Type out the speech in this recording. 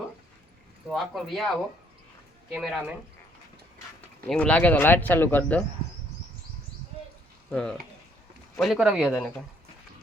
તો આખો વ્યા આવો કેમેરામેન. એવું લાગે તો લાઇટ ચાલુ કરી દો. હા, ઓલી કરાવી હતા ને.